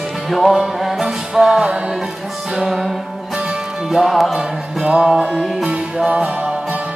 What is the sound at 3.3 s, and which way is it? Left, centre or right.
Music, centre.